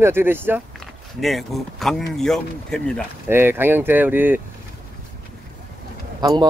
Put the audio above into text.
어떻게 되시죠? 네, 그 강영태입니다. 네, 강영태 우리 방범.